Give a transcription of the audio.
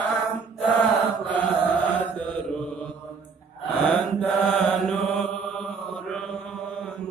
Anta badrun, anta nurun.